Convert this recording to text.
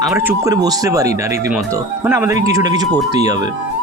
আমরা চুপ করে বসতে পারি না রীতিমতো, মানে আমাদেরকে কিছু না কিছু করতেই হবে।